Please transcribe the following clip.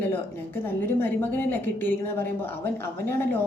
ഞങ്ങൾക്ക് നല്ലൊരു മരുമകനല്ലേ കിട്ടിയിരിക്കുന്നത് പറയുമ്പോൾ അവനാണ്.